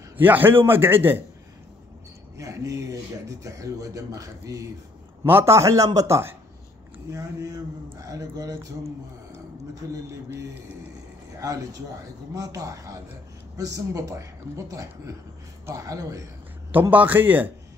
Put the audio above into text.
يا حلو مقعده. يعني قعدته حلوة، دمه خفيف. ما طاح الا انبطح. يعني على قولتهم مثل اللي بيعالج واحد يقول ما طاح هذا بس انبطح انبطح طاح على وجهه. طنباخيه.